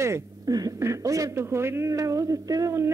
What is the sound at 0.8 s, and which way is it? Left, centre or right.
Speech, right.